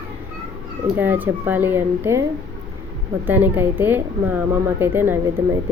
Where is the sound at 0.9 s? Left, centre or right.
Centre.